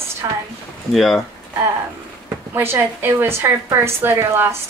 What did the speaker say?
Time. Yeah. It was her first litter last